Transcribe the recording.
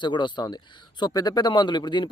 కూడా వస్తుంది. సో పెద్ద పెద్ద మందులు ఇప్పుడు దీని.